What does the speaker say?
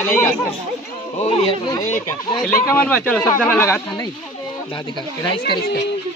लइका मन बा, चलो सब जना लगात है नहीं। ला दिखा, राइस कर इसका।